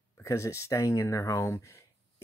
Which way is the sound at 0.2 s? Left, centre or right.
Left.